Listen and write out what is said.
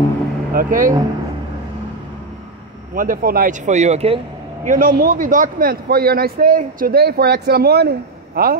Okay? Wonderful night for you, okay? You know movie document for your nice day today for extra money? Huh?